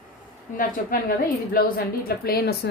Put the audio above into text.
ఇందాక చెప్పాను కదా, ఇది బ్లౌజ్ అండి, ఇట్లా ప్లెయిన్ వస్తుంది.